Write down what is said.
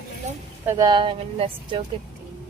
അതാ ഞങ്ങൾ നെസ്റ്റോക്ക് എത്തി.